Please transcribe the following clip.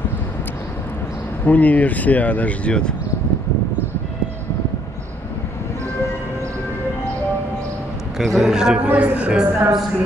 Универсиада ждет. Казань ждет универсиаду.